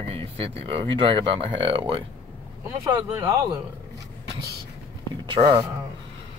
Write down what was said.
I give you 50 though. If you drink it down the halfway. I'm gonna try to drink all of it. You can try.